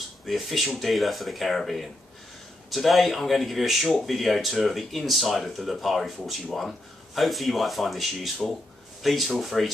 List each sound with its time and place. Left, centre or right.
0.3 s speech: centre